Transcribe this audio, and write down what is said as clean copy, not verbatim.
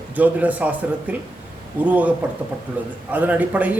ஜோதிட சாஸ்திரத்தில் உருவகப்படுத்தப்பட்டுள்ளது. அதன் அடிப்படையில்.